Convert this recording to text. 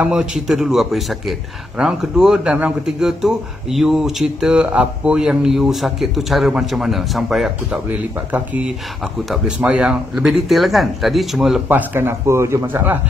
Cerita dulu apa you sakit. Round kedua dan round ketiga tu you cerita apa yang you sakit tu, cara macam mana. Sampai aku tak boleh lipat kaki, aku tak boleh semayang. Lebih detail lah kan. Tadi cuma lepaskan apa je masalah.